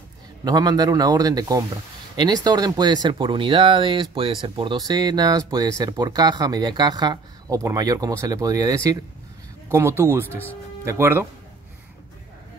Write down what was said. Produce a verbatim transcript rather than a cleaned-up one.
Nos va a mandar una orden de compra. En esta orden puede ser por unidades, puede ser por docenas, puede ser por caja, media caja o por mayor, como se le podría decir, como tú gustes, ¿de acuerdo?